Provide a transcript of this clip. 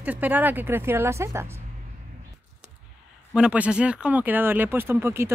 Que esperar a que crecieran las setas. Bueno, pues así es como ha quedado. Le he puesto un poquito